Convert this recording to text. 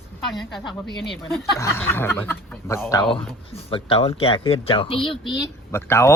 ฟังยังกะสั่งพระพิฆเนศบ่นะ บักเตาบักเตามันแก่ขึ้นเจ้า ตีอยู่ตี บักเตา